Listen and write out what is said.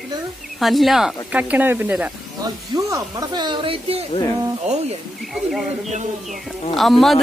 അല്ല, കക്കണ വേപ്പിന്റെ ഇല. അയ്യോ, അമ്മടെ ഫേവറേറ്റ്. അമ്മ.